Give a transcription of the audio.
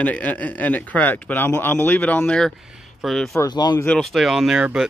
And it cracked, but I'm gonna leave it on there for as long as it'll stay on there. But